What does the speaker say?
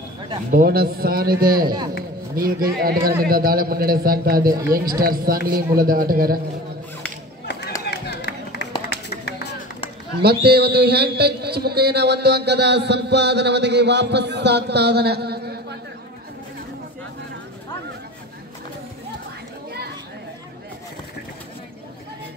Bonus ಸಾನಿದೆ. ಮೇಲ್ಗೈ ಆಟಗಾರನಿಂದ ದಾಳಿ ಮುನ್ನಡೆ ಸಾಗ್ತಾ ಇದೆ. ಯಂಗ್ಸ್ಟರ್ ಸಾಂಗ್ಲಿ ಮೂಲದ ಆಟಗಾರ. ಮತ್ತೆ ಒಂದು ಹ್ಯಾಂಡ್ ಟಚ್ ಮುಖೇನ ಒಂದು ಅಂಕದ ಸಂಪಾದನೆ ಒದಗಿ ವಾಪಸ್ ಆಗ್ತಾ ಇದ್ದಾನೆ.